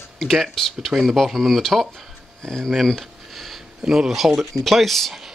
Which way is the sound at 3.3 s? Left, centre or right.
Centre.